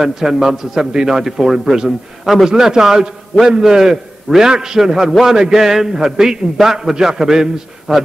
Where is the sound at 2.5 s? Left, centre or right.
Centre.